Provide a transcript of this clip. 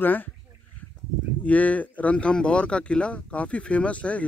है ये रणथंभौर का किला, काफ़ी फेमस है।